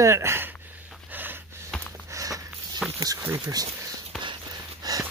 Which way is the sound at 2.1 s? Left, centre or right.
Right.